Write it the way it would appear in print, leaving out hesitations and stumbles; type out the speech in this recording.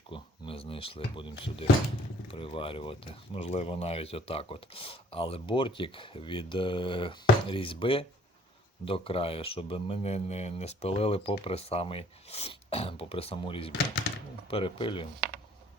Ми знайшли, будемо сюди приварювати. Можливо, навіть отак от. Але бортик від різьби до краю, щоб ми не спилили попри саму різьбу. Ну, перепилюємо.